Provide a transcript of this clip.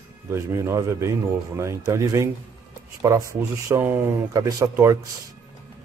2009 é bem novo, né? Então ele vem, os parafusos são cabeça Torx.